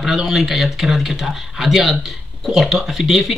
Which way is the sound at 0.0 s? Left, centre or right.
Centre.